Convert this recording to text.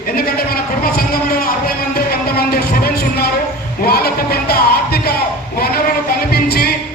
ఎందుకంటే మన కుటుంబ సంఘంలో 60 మంది 100 మంది స్టూడెంట్స్ ఉన్నారు. వాళ్ళకు కొంత ఆర్థిక వనరులు కల్పించి.